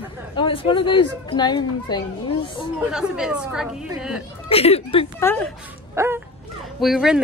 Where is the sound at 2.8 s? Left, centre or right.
Centre.